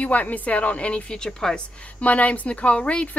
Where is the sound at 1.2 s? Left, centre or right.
Centre.